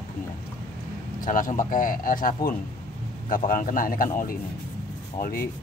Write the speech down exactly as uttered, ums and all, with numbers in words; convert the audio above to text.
Saya langsung pakai air sabun, nggak bakalan kena. Ini kan oli nih, oli.